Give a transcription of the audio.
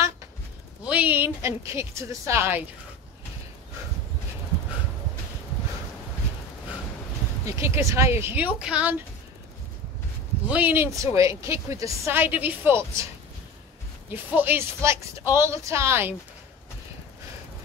Lean and kick to the side. You kick as high as you can. Lean into it and kick with the side of your foot. Your foot is flexed all the time.